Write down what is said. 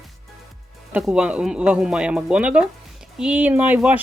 Таку вагу має МакГонагал. І найважче.